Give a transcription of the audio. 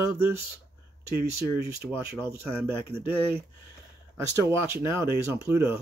Love this TV series. Used to watch it all the time back in the day. I still watch it nowadays on Pluto.